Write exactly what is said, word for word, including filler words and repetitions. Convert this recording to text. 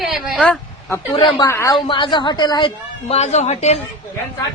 हा? पुरं मा- अहो, माझं हॉटेल आहे, माझं हॉटेल.